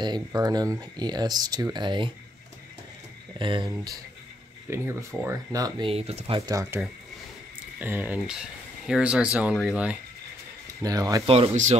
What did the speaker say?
A Burnham ES2A, and been here before, not me, but the pipe doctor. And here's our zone relay. Now, I thought it was